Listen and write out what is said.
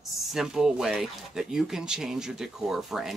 Simple way that you can change your decor for any.